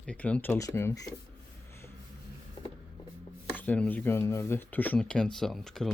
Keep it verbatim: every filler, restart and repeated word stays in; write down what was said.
Ekranı çalışmıyormuş. Müşterimizi gönderdi. Tuşunu kendisi almış. Kırılmış.